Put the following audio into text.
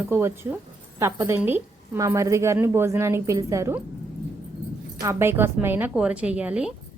అనుకోవచ్చు, తప్పదండి. మా మరిది గారిని భోజనానికి పిలిచారు. ఆ అబ్బాయి కోసమైనా కూర చెయ్యాలి.